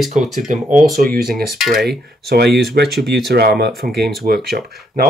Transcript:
Coated them also using a spray, so I use Retributor Armour from Games Workshop. Now